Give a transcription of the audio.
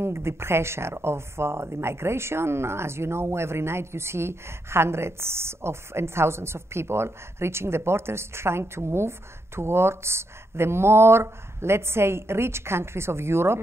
The pressure of the migration, as you know, every night you see hundreds of and thousands of people reaching the borders, trying to move towards the more, let's say, rich countries of Europe.